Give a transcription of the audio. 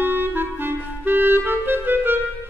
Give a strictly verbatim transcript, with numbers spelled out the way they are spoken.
(no speech)